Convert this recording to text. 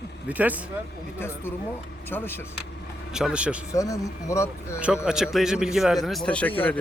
Vites Vites durumu çalışır. Çalışır. Sana Murat Çok açıklayıcı bilgi verdiniz. Teşekkür ediyorum.